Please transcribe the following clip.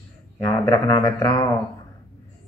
याद रखना मित्रों।